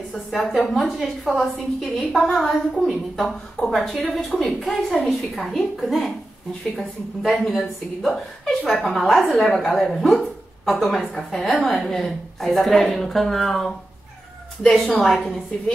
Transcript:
Social, tem um monte de gente que falou assim que queria ir pra Malásia comigo. Então, compartilha o vídeo comigo. Porque aí se a gente ficar rico, né? A gente fica assim com 10 milhões de seguidores, a gente vai pra Malásia e leva a galera junto pra tomar esse café, né? Não é, minha? Se inscreve no canal. Deixa um like nesse vídeo.